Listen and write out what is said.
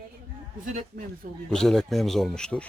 Güzel ekmeğimiz oluyor. Güzel ekmeğimiz olmuştur.